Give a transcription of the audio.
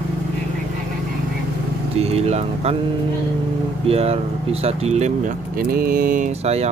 Dihilangkan biar bisa dilem ya. Ini saya